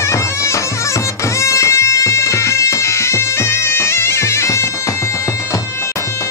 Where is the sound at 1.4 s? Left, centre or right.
Left.